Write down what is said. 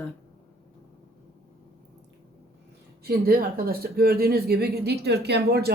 Şimdi arkadaşlar gördüğünüz gibi dikdörtgen borcam.